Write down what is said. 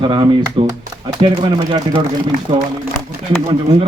హామీ ఇస్తూ అత్యధికమైన మెజార్టీతో గెలిపించుకోవాలి. మన గుర్తైనటువంటి ఉంగరం.